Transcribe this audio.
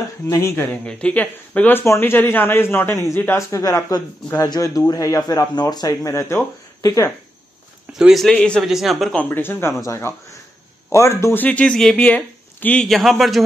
नहीं करेंगे, ठीक है, because Pondicherry जाना is not an easy task अगर आपका घर जो है दूर है या फिर आप नॉर्थ साइड में रहते हो, ठीक है, तो इसलिए इस वजह से यहाँ पर कंपटीशन कम हो जाएगा। और दूसरी चीज ये भी है कि यहाँ पर जो